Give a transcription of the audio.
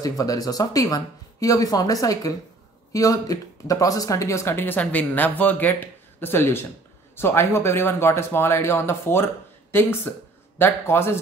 For the resource of T1. Here we formed a cycle. Here the process continues, continues, and we never get the solution. So I hope everyone got a small idea on the four things that causes.